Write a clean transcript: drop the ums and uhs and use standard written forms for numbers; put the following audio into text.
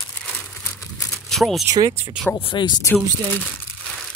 Trollz Tricks for Trollface Tuesday.